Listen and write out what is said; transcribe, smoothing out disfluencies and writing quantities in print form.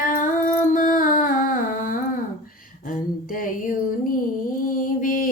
రామా, అంతయు నీవే.